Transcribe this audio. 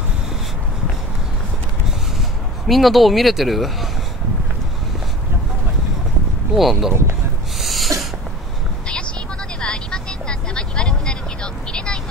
みんなどう見れてる？どうなんだろう。怪しいものではありませんさん。たまに悪くなるけど、見れない。